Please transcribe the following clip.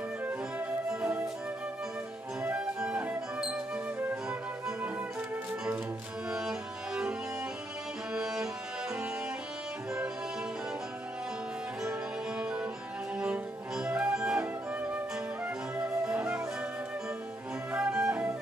(no speech)